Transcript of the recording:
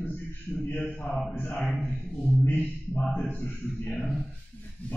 Physik studiert habe, ist eigentlich, um nicht Mathe zu studieren.